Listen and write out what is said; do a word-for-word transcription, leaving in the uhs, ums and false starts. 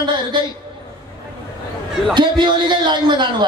प्रचण्डहरूकै KP ओलीकै लाइनमा जानुभयो।